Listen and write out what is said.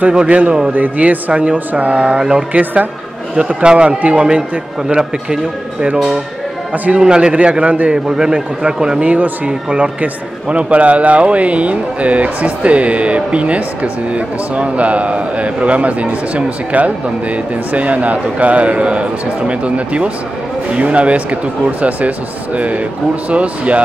Estoy volviendo de 10 años a la orquesta. Yo tocaba antiguamente cuando era pequeño, pero ha sido una alegría grande volverme a encontrar con amigos y con la orquesta. Bueno, para la OEIN existe PINES, que son programas de iniciación musical, donde te enseñan a tocar los instrumentos nativos, y una vez que tú cursas esos cursos ya